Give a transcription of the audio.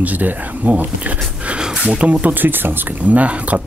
じで、もう、もともとついてたんですけどね、勝